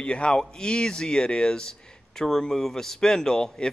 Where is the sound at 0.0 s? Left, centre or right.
Left.